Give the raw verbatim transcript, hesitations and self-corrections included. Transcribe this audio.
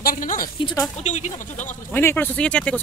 किन्छु त। होइन, एकपल्ट सोचेँ, यहाँ च्यातेको।